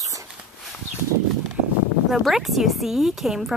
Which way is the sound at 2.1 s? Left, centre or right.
Centre.